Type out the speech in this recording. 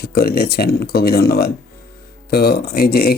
ঠিক করে দিয়েছেন, খুবই ধন্যবাদ। তো এই যে।